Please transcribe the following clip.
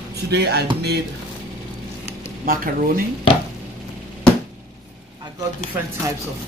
Today I made macaroni. I got different types of